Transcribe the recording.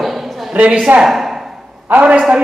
Revisar. Ahora esta.